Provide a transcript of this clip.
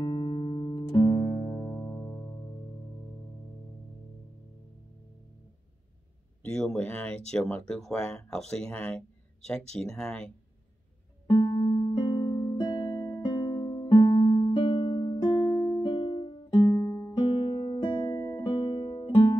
Duo 12, Triều Mạc Tư Khoa, học sinh 2, track 92.